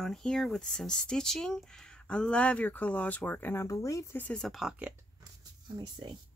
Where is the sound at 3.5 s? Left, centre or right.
Left.